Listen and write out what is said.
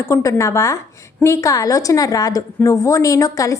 అనుకుంటున్నావా? నీకు ఆలోచన రాదు. నువ్వు నేను కలిసి.